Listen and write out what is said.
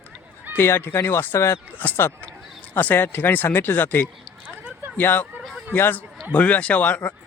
ते या ठिकाणी वास्तव्यात असतात असं या ठिकाणी सांगितले जाते. या भव्य अशा.